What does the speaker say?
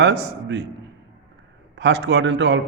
Plus B. First কোয়াড্রেন্টে all.